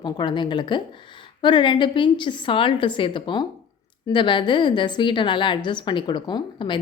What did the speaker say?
குழந்தைங்களுக்கு. ஒரு 2 pinch salt சேர்த்துப்போம். இந்த ஸ்வீட்டை நல்லா அட்ஜஸ்ட் பண்ணி கொடுக்கும். நம்ம.